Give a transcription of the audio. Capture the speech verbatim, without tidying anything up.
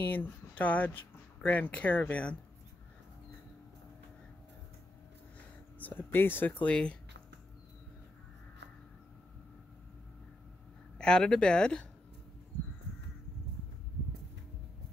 Dodge Grand Caravan. So I basically added a bed.